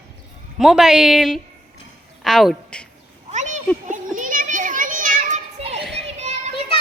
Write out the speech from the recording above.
Mobile out.